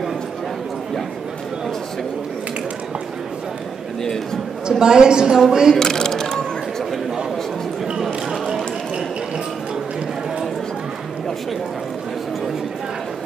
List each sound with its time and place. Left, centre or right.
4.6 s a woman's voice: centre
5.8 s music: centre